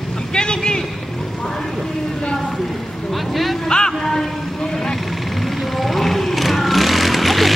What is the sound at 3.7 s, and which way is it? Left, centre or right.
Music, centre.